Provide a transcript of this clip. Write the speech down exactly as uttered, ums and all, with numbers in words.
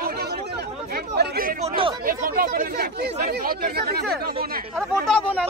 अरे फोटो। अरे फोटो।